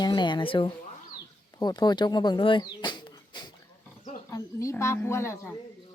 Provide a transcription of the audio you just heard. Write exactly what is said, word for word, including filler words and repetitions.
ยังแหน่นะซู โพดโพจกมาเบิ่งด้วย อันนี้ป้าพัวแล้วจ้ะ